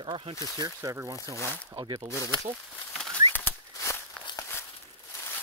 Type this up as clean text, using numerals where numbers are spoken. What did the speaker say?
There are hunters here, so every once in a while I'll give a little whistle.